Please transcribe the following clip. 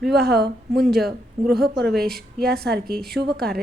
विवाह, मुंज, गृहप्रवेश यासारखी शुभ कार्य.